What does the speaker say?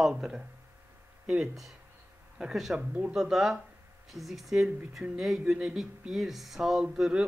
Saldırı. Evet. Arkadaşlar, burada da fiziksel bütünlüğe yönelik bir saldırı.